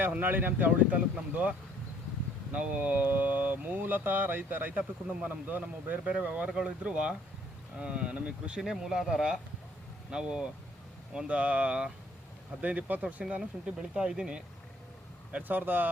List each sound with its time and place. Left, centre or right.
0.1 s speech: right